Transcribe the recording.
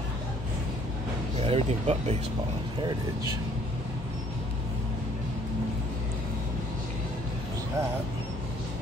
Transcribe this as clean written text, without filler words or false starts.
We got everything but baseball. Heritage. There's that.